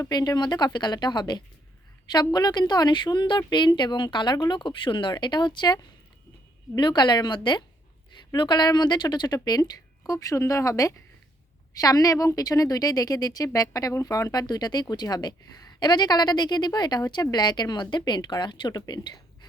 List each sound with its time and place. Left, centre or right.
0.0 s a woman's voice: left
14.4 s a woman's voice: left